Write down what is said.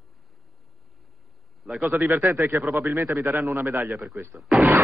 La cosa divertente è che probabilmente mi daranno una medaglia per questo.